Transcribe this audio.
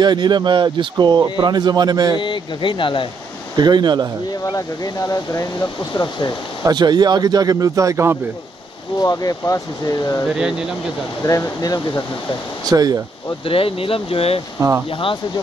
नीलम है जिसको पुराने ज़माने में ये गगई नाला है। गगई नाला है, ये वाला गगई नाला है, दरिया नीलम उस तरफ से। अच्छा, ये आगे जाके मिलता है कहाँ पे? वो आगे पास ही से दरिया नीलम के साथ, दरिया नीलम के साथ मिलता है। सही है। और दरिया नीलम जो है, हाँ, यहाँ से जो।